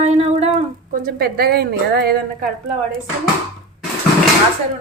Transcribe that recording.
అయినా కూడా కొంచెం పెద్దగా అయింది కదా, ఏదన్నా కడుపులో పడేస్తే ఆసరు.